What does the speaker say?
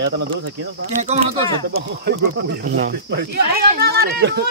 Ya están los dulces aquí, ¿no? ¿Quién come los dulces? No. Yo no agarré.